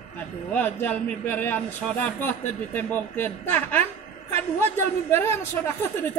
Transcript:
Kadua jalmi berean sodakoh teu ditembongkeun. Tah an kadua jalmi berean sodakoh teu.